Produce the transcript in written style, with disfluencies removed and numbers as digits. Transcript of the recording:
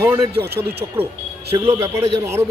ধরনের যে অসাধু চক্র সেগুলো ব্যাপারে যেন আরও।